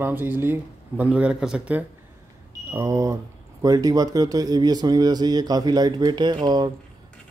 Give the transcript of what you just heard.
आराम से ईजिली बंद वगैरह कर सकते हैं। और क्वालिटी की बात करें तो ABS होने की वजह से ये काफ़ी लाइट वेट है और।